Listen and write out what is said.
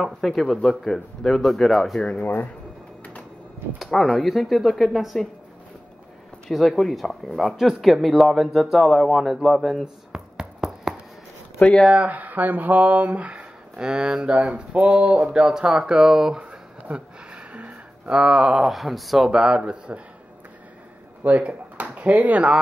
Don't think it would look good. They would look good out here anywhere. I don't know. You think they'd look good, Nessie? She's like, what are you talking about? Just give me Lovense. That's all I want is Lovense. But yeah, I am home and I'm full of Del Taco. Oh, I'm so bad with, like, Katie and